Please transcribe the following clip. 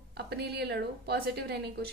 अपने लिए लड़ो, पॉजिटिव रहने की कोशिश।